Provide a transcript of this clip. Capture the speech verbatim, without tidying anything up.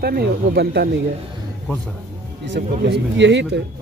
नहीं, वो बनता नहीं है। कौन सा? ये सब यही तो।